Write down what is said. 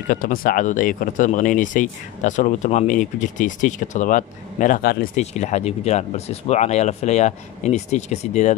10 saacadood ayay korontada maqnaynaysay, taasoo lagu tilmaamay inay ku jirtay stageka toddobaad, meelaha qaarna stageka lixaad ay ku jiraan, balse isbuucan ayaa la filayaa in stageka sideedaad.